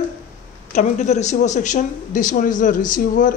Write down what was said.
Coming to the receiver section, this one is the receiver.